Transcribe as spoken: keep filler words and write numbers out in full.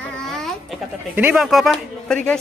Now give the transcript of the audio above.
Ini bangku apa tadi guys?